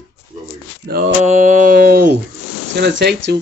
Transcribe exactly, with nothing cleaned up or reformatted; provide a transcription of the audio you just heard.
We're gonna make it. No. It's gonna take too